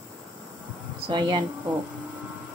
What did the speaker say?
So, ayan po.